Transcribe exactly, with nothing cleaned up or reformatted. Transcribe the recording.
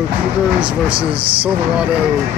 Cougars versus Silverado.